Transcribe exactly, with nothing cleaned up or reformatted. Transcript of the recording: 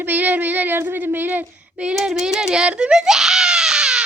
Beyler, beyler, yardım edin beyler. Beyler, beyler, yardım edin.